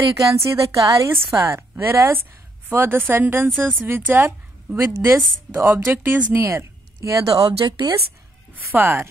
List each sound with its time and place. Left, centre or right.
0.4 s a woman's voice: right
1.1 s a woman's voice: right
4.8 s a woman's voice: right
5.6 s a woman's voice: right
6.4 s speech: right
8.7 s a woman's voice: right